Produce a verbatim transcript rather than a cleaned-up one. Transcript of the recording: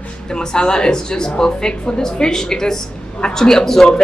The masala is just perfect for this fish. It is actually absorbed.